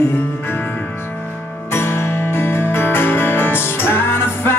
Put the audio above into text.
Trying to find.